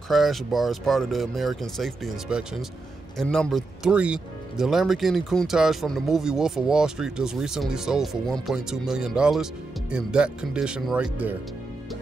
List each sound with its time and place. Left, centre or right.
0.1 s speech: centre